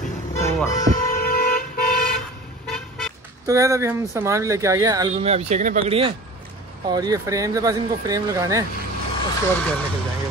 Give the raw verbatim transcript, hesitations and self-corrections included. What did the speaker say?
वो वहाँ पे। तो गाइस अभी हम सामान भी लेके आ गए हैं, एल्बम में अभिषेक ने पकड़ी है और ये फ्रेम से बस इनको फ्रेम लगाने हैं, उसके बाद घर निकल जाएंगे।